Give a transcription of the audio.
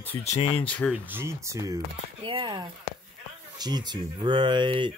To change her G-tube. Yeah. G-tube, right.